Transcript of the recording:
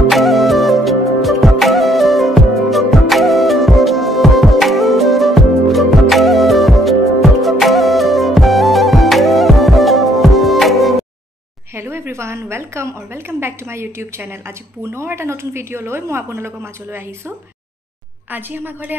Hello everyone, welcome or welcome back to my YouTube channel. আজি পুনৰ এটা নতুন ভিডিঅ' লৈ মই আপোনালোকৰ মাজলৈ আহিছোঁ। আজি আমাৰ ঘৰলৈ।